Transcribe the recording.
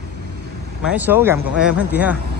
Máy số gầm còn êm anh chị ha.